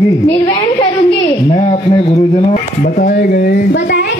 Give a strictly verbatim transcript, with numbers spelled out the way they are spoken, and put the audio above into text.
निर्वहन करूंगी। मैं अपने गुरुजनों बताए गए बताए।